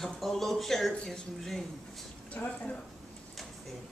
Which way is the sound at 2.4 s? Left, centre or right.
Left.